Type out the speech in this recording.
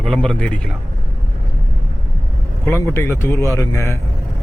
விளம்பரம் தேடிக்கலாம். குளங்குட்டைகளை தூர்வாருங்க.